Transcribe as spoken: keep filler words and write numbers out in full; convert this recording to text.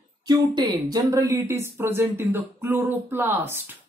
Cutin, generally it is present in the chloroplast.